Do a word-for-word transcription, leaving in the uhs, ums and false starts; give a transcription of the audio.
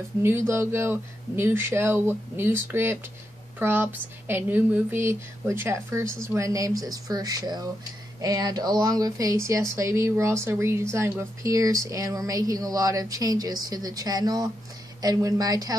New logo, new show, new script, props, and new movie, which at first is when names his first show. And along with Face Yes Lady, we're also redesigning with Pierce, and we're making a lot of changes to the channel. And when my